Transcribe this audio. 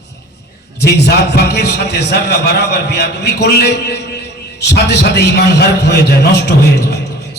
যেই জাত পাকের সাথে যাররা বরাবর বিয়াদবি করলে সাথে সাথে ঈমান গারক হয়ে যায়, নষ্ট হয়ে যায়।